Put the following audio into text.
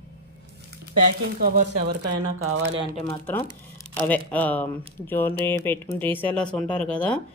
Packing covers ఎవరికైనా కావాలి అంటే మాత్రం అవే జ్యువెలరీ పెట్టుకుని రీసేలర్స్ ఉంటారు కదా.